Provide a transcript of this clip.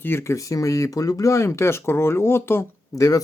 Тірки, всі ми її полюбляємо. Теж король Ото.